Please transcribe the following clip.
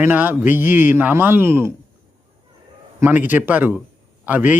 ఆయన 1000 నామాలను మనకి చెప్పారు. ఆ